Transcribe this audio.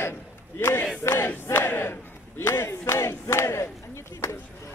Jesteś zerem! Jesteś zerem!